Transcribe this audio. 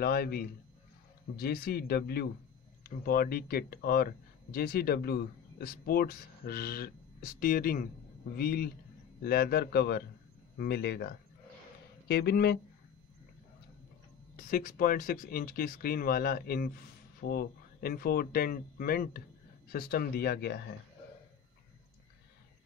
Alloy wheel, JCW body kit और JCW sports steering wheel leather cover मिलेगा। Cabin में 6.6 inch की screen वाला इंफोटेनमेंट सिस्टम दिया गया है।